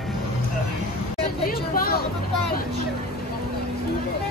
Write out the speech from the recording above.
A picture in front of a bench.